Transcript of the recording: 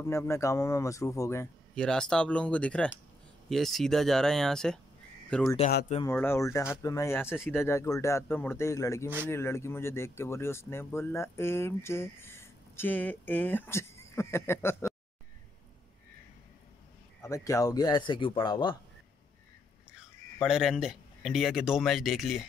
अपने अपने कामों में मसरूफ़ हो गए हैं। ये रास्ता आप लोगों को दिख रहा है, ये सीधा जा रहा है यहाँ से, फिर उल्टे हाथ पे मुड़ रहा है। उल्टे हाथ पे मैं यहाँ से सीधा जाके उल्टे हाथ पे मुड़ते ही एक लड़की मिली। लड़की मुझे देख के बोल रही, उसने बोला एम चे चे एम चे। अबे क्या हो गया, ऐसे क्यों पड़ा हुआ? पड़े रहने दे, इंडिया के 2 मैच देख लिए।